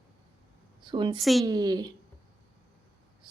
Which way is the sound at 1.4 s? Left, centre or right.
Centre.